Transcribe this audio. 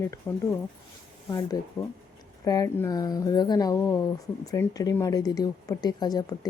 ಇಟ್ಕೊಂಡು ಮಾಡಬೇಕು. ಇವಾಗ ನಾವು ಫ್ರಂಟ್ ರೆಡಿ ಮಾಡಿದ್ದೀವಿ, ಪಟ್ಟಿ, ಕಾಜಾ ಪಟ್ಟಿ.